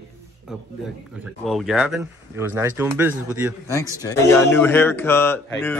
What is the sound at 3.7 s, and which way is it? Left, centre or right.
Speech, centre.